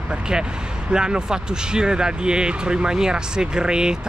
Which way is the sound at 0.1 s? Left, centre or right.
Right.